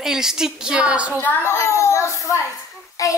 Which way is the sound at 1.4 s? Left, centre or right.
Left.